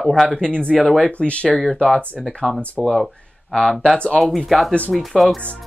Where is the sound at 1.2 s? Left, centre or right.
Left.